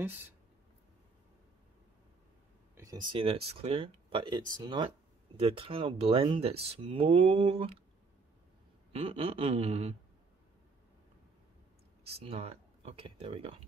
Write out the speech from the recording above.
You can see that's clear, but it's not the kind of blend that's smooth. It's not. Okay, there we go.